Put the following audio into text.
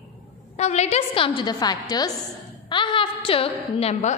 Now let us come to the factors. I have took number